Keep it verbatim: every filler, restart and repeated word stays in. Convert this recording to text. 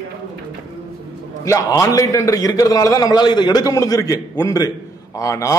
இல்ல, online tender இருக்கிறதுனால தான் நம்மளால இதை எடுக்க முடிஞ்சிருக்கு ஒன்று. ஆனா.